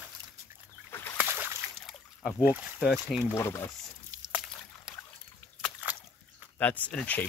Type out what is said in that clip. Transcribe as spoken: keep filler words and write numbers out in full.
I've walked thirteen waterways. That's an achievement.